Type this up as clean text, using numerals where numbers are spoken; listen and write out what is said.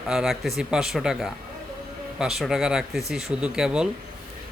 রাখতেছি 500 টাকা, 500 টাকা রাখতেছি শুধু কেবল।